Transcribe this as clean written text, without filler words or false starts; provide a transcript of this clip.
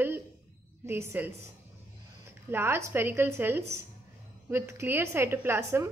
These cells. Large spherical cells with clear cytoplasm.